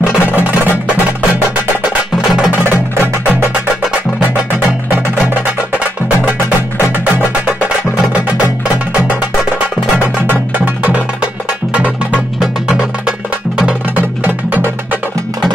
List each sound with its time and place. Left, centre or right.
2.6 s percussion: right
4.2 s music: right
9.9 s music: right
13.9 s music: right